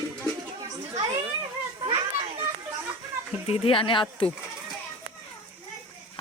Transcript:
दीदी आणि आत्तू.